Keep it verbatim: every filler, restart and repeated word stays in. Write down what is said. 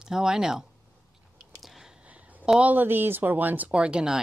Oh, I know. All of these were once organized.